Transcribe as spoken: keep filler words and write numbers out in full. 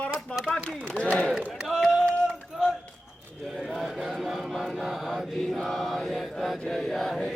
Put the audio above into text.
Bharat Mata key.